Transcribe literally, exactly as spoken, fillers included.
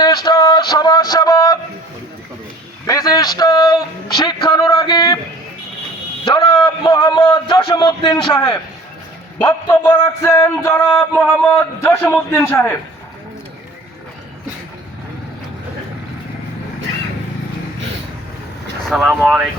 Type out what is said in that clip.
বিশিষ্ট সমাজসেবক, বিশিষ্ট শিক্ষানুরাগী জনাব মোহাম্মদ জসিমউদ্দিন সাহেব। বক্তব্য রাখছেন জনাব মোহাম্মদ জসিমউদ্দিন সাহেব। আসসালামু আলাইকুম।